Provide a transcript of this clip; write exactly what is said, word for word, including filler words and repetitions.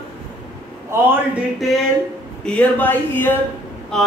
All detail year by year.